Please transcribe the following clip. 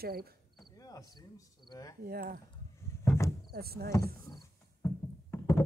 Shape. Yeah, seems to be. Yeah, that's nice.